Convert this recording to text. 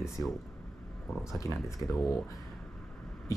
ですよ。この先なんですけど。